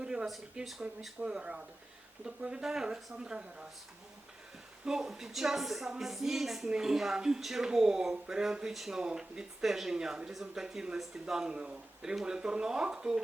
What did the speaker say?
Васильківської міської ради. Доповідає Олександра Герасимова. Ну, під час Які саме зміни? здійснення чергового періодичного відстеження результативності даного регуляторного акту.